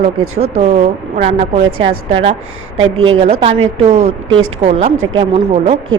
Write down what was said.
কিছু। তো রান্না করেছে আজ তারা, তাই দিয়ে গেল। তো আমি একটু টেস্ট করলাম যে কেমন হলো।